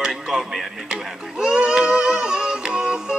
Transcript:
Call me, I make you happy.